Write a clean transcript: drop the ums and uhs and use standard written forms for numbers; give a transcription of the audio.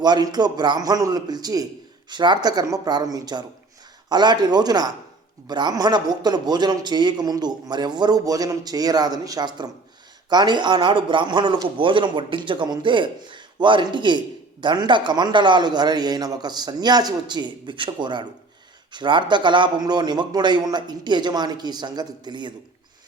వారింట్లో బ్రాహ్మణులను పిలిచి శ్రాద్ధకర్మ ప్రారంభించారు. అలాంటి రోజున బ్రాహ్మణ భోక్తలు భోజనం చేయకముందు మరెవ్వరూ భోజనం చేయరాదని శాస్త్రం. కానీ ఆనాడు బ్రాహ్మణులకు భోజనం వడ్డించకముందే వారింటికి దండ కమండలాలు ధరి అయిన ఒక సన్యాసి వచ్చి భిక్ష కోరాడు. శ్రాద్ధ కలాపంలో నిమగ్నుడై ఉన్న ఇంటి యజమానికి సంగతి తెలియదు.